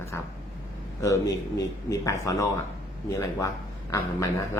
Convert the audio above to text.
นะครับ เออมี8สนอ่ะ มีอะไรวะ อ่ะทำไมนะ